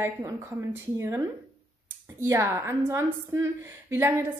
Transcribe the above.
Liken und kommentieren. Ja, ansonsten, wie lange das